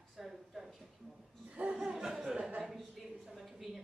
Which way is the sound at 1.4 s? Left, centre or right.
Right.